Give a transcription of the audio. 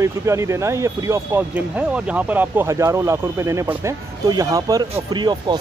1 रुपया नहीं देना है, ये free of cost gym है। और जहाँ पर आपको हज़ारों लाखों रुपए देने पड़ते हैं, तो यहाँ पर free of cost.